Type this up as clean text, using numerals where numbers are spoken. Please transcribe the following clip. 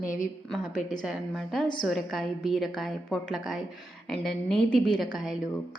అనేవి పెట్టేశారనమాట. సొరకాయ, బీరకాయ, పొట్లకాయ అండ్ నేతి బీరకాయలు.